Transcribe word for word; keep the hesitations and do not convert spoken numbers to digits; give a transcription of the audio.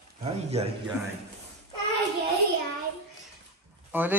Ai, ai, ai. Ai, ai, ai. Olha.